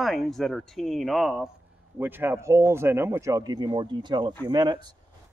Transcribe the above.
Lines that are teeing off, which have holes in them, which I'll give you more detail in a few minutes.